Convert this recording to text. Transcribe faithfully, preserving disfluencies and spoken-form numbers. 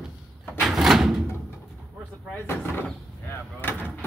More surprises? Yeah, bro.